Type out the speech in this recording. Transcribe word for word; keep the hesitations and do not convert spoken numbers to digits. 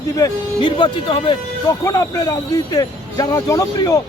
দিবে, নির্বাচিত হবে, তখন আপনি রাজনীতিতে যারা জনপ্রিয়।